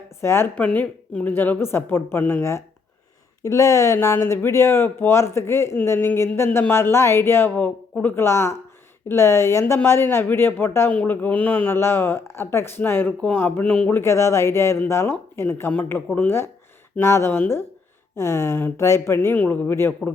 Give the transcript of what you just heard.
Share பண்ணி முடிஞ்ச அளவுக்கு சப்போர்ட் பண்ணுங்கள். இல்லை நான் இந்த வீடியோ போகிறதுக்கு இந்த நீங்கள் இந்தந்த மாதிரிலாம் ஐடியா கொடுக்கலாம், இல்லை எந்த மாதிரி நான் வீடியோ போட்டால் உங்களுக்கு இன்னும் நல்லா அட்ராக்ஷனாக இருக்கும் அப்படின்னு உங்களுக்கு ஏதாவது ஐடியா இருந்தாலும் எனக்கு கமெண்ட்டில் கொடுங்க. நான் அதை வந்து ட்ரை பண்ணி உங்களுக்கு வீடியோ கொடுக்குறேன்.